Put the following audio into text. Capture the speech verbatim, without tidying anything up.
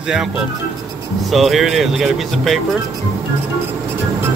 Example. So here it is. I got a piece of paper.